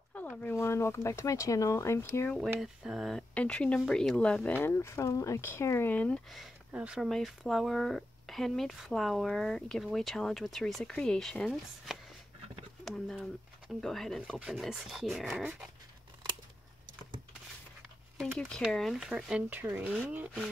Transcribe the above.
Hello everyone, welcome back to my channel. I'm here with entry number 11 from Karen for my handmade flower giveaway challenge with Teresa Creations. And I'll go ahead and open this here. Thank you, Karen, for entering.